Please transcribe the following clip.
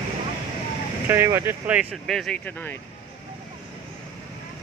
Tell you what, this place is busy tonight.